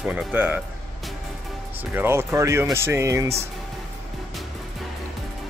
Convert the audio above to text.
One at that. So we got all the cardio machines.